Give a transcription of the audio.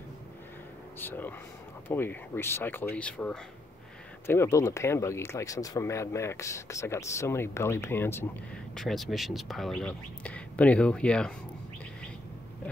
So I'll probably recycle these for, I think about building a pan buggy, like something from Mad Max, because I got so many belly pans and transmissions piling up. But anywho, yeah.